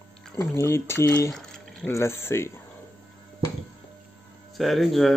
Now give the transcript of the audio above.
मीठी लस्सी। सहरी जो है।